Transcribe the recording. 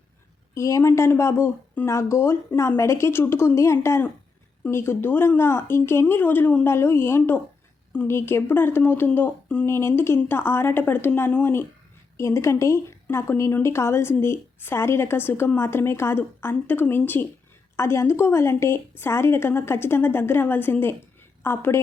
ఏమంటాను బాబు, నా గోల్ నా మెడకే చుట్టుకుంది అంటాను. నీకు దూరంగా ఇంకెన్ని రోజులు ఉండాలో ఏంటో, నీకెప్పుడు అర్థమవుతుందో నేనెందుకు ఇంత ఆరాట పడుతున్నాను అని. ఎందుకంటే నాకు నీ నుండి కావాల్సింది శారీరక సుఖం మాత్రమే కాదు, అంతకు మించి. అది అందుకోవాలంటే శారీరకంగా ఖచ్చితంగా దగ్గర అవ్వాల్సిందే. అప్పుడే.